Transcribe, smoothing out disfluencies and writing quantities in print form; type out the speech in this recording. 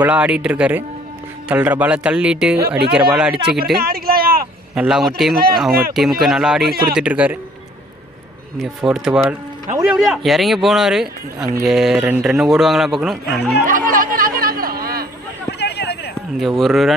ஆடிட்டு இருக்காரு. தள்ளுற பாலை தள்ளிட்டு அடிக்கிற பாலை அடிச்சுக்கிட்டு நல்லா அவங்க டீமுக்கு நல்லா ஆடி கொடுத்துட்ருக்காரு. இங்கே ஃபோர்த்து பால் இறங்கி போனார். அங்கே 2 ரன் ஓடுவாங்களா பார்க்கணும். இங்கே ஒரு ரன்.